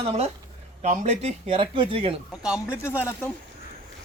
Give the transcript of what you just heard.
നമ്മൾ കംപ്ലീറ്റ് ഇറക്കി വെച്ചിരിക്കുകയാണ്. അപ്പൊ കംപ്ലീറ്റ് സ്ഥലത്തും.